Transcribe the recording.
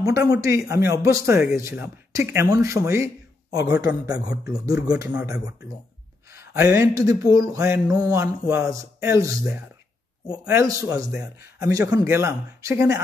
মোটামুটি আমি অভ্যস্ত হয়ে গেছিলাম। ঠিক এমন সময়ই অঘটনটা ঘটল, দুর্ঘটনাটা ঘটল। I went to the pool when no one else was there. আমি যখন গেলাম, সেখানে।